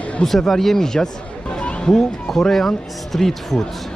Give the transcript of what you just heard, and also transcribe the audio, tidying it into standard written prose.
Bu sefer yemeyeceğiz. Bu Korean street food.